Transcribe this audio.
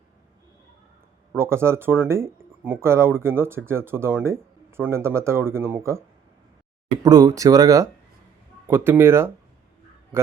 ఇప్పుడు ఒకసారి చూడండి ముక్క ఎలా ఉడికిందో చెక్ చేసి చూద్దామండి. చూడండి ఎంత మెత్తగా ఉడికిందో ముక్క. ఇప్పుడు చివరగా కొత్తిమీర.